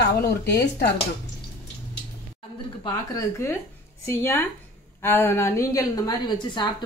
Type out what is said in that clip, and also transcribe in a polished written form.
அவ்வளோ ஒரு டேஸ்ட்டாக இருக்கும். வந்திருக்கு பார்க்குறதுக்கு சியா. நீங்கள் இந்த மாதிரி வச்சு சாப்பிட்டு.